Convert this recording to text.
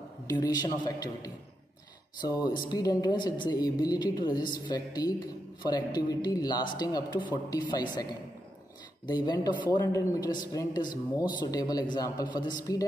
Duration of activity. So speed endurance, it's the ability to resist fatigue for activity lasting up to 45 seconds. The event of 400-meter sprint is most suitable example for the speed.